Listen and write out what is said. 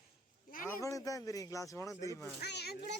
அவனுக்கு தான் தெரியும் கிளாஸ், உனக்கு தெரியுமா? எனக்கு கூட.